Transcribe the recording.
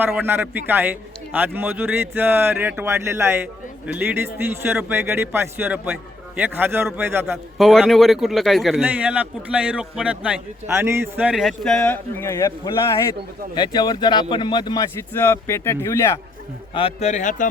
परवडणारं पीक आहे. आज मजुरीचं रेट वाढलेला आहे. लेडीज 300 रुपये, गडी 500 रुपये, 1000 रुपये जातात. फवारणी वगैरे कुठलं काय करणे? कुठलाही ह्याला कुठलाही रोग पडत नाही. आणि सर, ह्याच्या ह्या फुलं आहेत, ह्याच्यावर जर आपण मधमाशीचं पेट्या ठेवल्या तर ह्याचा.